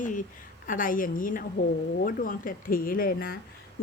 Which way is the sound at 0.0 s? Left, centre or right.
Left.